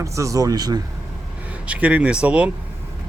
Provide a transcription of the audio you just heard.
Це зовнішній шкіряний салон.